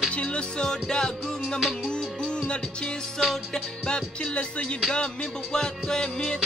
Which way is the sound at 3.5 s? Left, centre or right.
Centre.